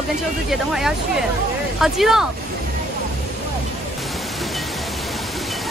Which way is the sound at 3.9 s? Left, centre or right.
Centre.